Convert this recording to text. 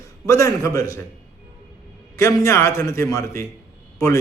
બધાને ખબર છે. કેમ ત્યાં હાથ નથી મારતી પોલીસ?